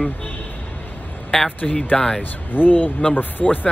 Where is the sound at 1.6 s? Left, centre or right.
Centre.